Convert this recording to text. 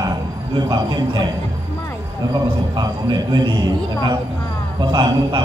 ด้วยความเข้มแข็ง แล้วก็ประสบความสำเร็จด้วยดีนะครับ ปราสาทเมืองต่ำ